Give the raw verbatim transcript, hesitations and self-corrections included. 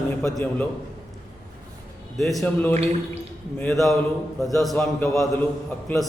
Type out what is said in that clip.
నేపథ్యంలో దేశంలోని మేధావులు, ప్రజాస్వామికవాదులు, హక్కుల.